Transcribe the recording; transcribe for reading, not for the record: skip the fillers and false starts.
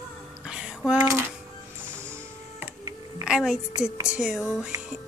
Well, I liked it too.